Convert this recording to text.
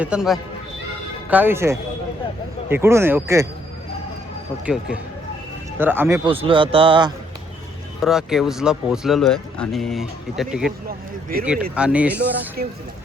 चेतन भाई, काय विषय? इकडून आहे. Okay okay okay. तर आम्ही पोचलो आता केव्जला पोहोचलेलो आहे आणि इथे तिकीट आणि.